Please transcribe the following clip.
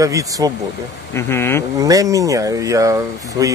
Від свободи. Не міняю я свої.